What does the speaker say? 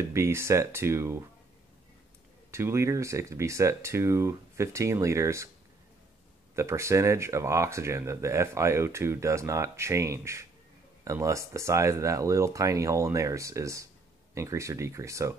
Be set to 2 liters. It could be set to 15 liters. The percentage of oxygen, the FiO₂ does not change unless the size of that little tiny hole in there is increased or decreased. So